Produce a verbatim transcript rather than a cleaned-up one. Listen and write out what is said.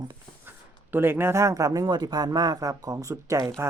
ตัวเลขแนวทางครับในงวดที่ผ่านมาครับของสุดใจพา